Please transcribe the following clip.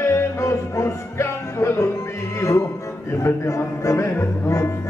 Menos buscando el olvido y en vez de amante menos.